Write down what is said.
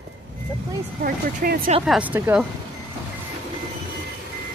The police park where Trans Help has to go.